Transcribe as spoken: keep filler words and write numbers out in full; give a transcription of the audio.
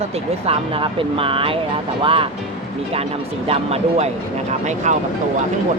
สติกด้วยซ้ำนะครับ เป็นไม้นะแต่ว่ามีการทำสีดำมาด้วยนะครับ ให้เข้ากับตัวเครื่องบด